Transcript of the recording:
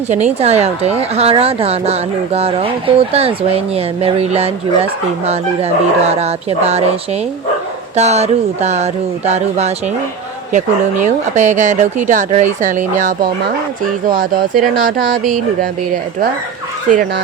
ယနေ့ကျရောက်တဲ့အာဟာရဒါနအလှကတော့ကိုတန့်ဇွဲညံ Maryland USA မှာလှူဒါန်းပေးသွားတာဖြစ်ပါတယ်ရှင်။သာဓုသာဓုသာဓုပါရှင်။ယခုလိုမျိုးအပါယ်ခံဒုက္ခိတတိရစ္ဆာန်လေးများအပေါ်မှာကြီးစွာသောစေတနာထားပြီးလှူဒါန်းပေးတဲ့အတွက်စေတနာ။